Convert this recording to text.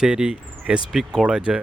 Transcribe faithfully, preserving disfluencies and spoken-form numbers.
S P college.